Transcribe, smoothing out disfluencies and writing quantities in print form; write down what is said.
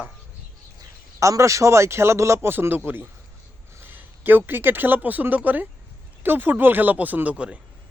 আমরা সবাই খেলাধুলা পছন্দ করি। কেউ ক্রিকেট খেলা পছন্দ করে, কেউ ফুটবল খেলা পছন্দ করে।